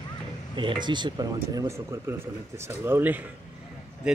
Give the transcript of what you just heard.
Ejercicios para mantener nuestro cuerpo y nuestra mente saludable.